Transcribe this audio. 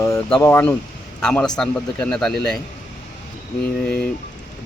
दबाव आणून आम्हाला स्थानबद्ध करण्यात आलेलं आहे. मी.